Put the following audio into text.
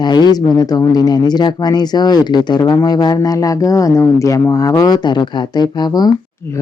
Guys, બને તો ઊંધી નાની જ રાખવાની છે, એટલે તરવામાં વાર ના લાગે અને ઊંધિયામાં આવે તારે ખાતય ફાવે.